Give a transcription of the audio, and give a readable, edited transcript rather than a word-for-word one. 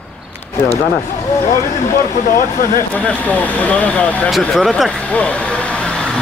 Evo danas. Ja vidim, Borko, da otvori neko nešto kod onoga tebe. Četvrtak?